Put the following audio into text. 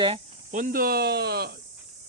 ಒಂದು.